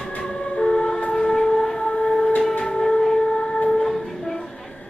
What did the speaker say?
ドアが開きます。ご注意ください。ドアが開きます。